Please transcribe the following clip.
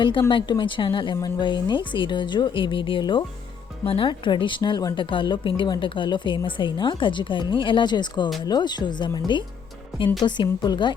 Welcome back to my channel MNY Uniques. ఈరోజు ఈ వీడియోలో మన ట్రెడిషనల్ వంటకాల్లో, పిండి వంటకాల్లో ఫేమస్ అయిన కజ్జికాయల్ని ఎలా చేసుకోవాలో చూద్దామండి. ఎంతో సింపుల్గా